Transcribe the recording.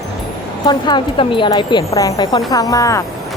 ค่อนข้างที่จะมีอะไรเปลี่ยนแปลงไปค่อนข้างมาก